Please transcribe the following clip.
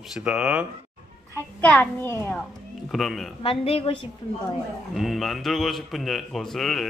봅시다. 할 게 아니에요. 그러면 만들고 싶은 거예요. 만들고 싶은 것을.